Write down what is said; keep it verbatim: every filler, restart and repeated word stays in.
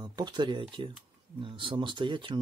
Повторяйте самостоятельно.